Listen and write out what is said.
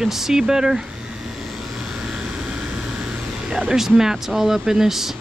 Can see better. Yeah, there's mats all up in this.